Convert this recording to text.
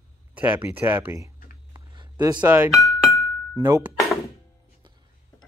Tappy tappy. This side, nope.